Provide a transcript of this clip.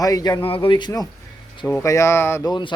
Dyan mga gawiks, no. So kaya doon sa